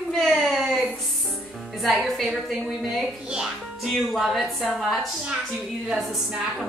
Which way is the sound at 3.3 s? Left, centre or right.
Centre.